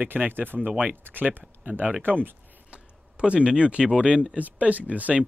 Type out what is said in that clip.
The connector from the white clip and out it comes. Putting the new keyboard in is basically the same.